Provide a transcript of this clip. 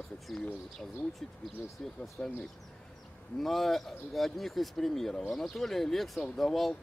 Хочу ее озвучить и для всех остальных. На одних из примеров Анатолий Алексов давал